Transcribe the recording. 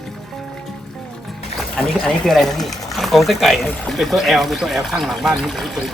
อันนี้คืออะไรนะพี่ กรงไส้ไก่ผมเป็นตัว L เป็นตัว L ข้างหลังบ้านนี่เป็น